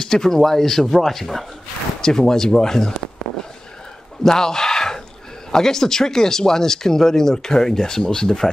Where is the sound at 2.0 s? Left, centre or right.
Centre.